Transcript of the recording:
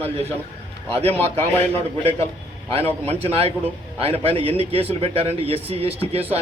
చేశాను. అదే మా కామాయి ఉన్నాడు గుడేకల్, ఆయన ఒక మంచి నాయకుడు. ఆయన పైన ఎన్ని కేసులు పెట్టారంటే SC ST case.